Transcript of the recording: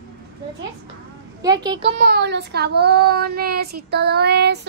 ¿Qué es? Y aquí hay como los jabones y todo eso.